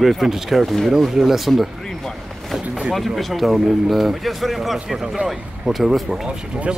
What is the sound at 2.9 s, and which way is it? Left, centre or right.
Speech, centre.